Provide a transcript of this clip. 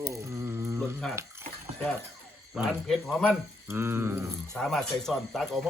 รสชาติแซ่บหวานเผ็ดหอมมัน สามารถใส่ซ้อนตักออกมา